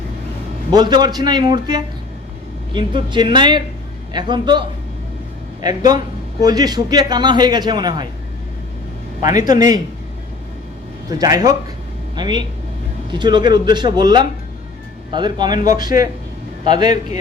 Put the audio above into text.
বলতে পারছি না এই মুহূর্তে, কিন্তু চেন্নাইয়ের এখন তো একদম কলজি শুকিয়ে কানা হয়ে গেছে মনে হয়, পানি তো নেই। তো যাই হোক, আমি কিছু লোকের উদ্দেশ্য বললাম, তাদের কমেন্ট বক্সে তাদের।